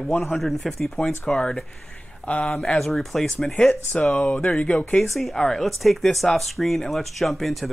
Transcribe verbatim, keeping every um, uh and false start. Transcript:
one hundred fifty points card um, as a replacement hit. So there you go, Casey. All right, let's take this off screen and let's jump into the